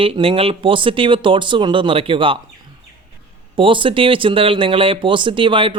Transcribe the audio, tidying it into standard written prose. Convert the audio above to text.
നിങ്ങൾ positive thoughts കൊണ്ട് നിറയ്ക്കുക. Positive ചിന്തകൾ നിങ്ങളെ പോസിറ്റീവായിട്ടുള്ള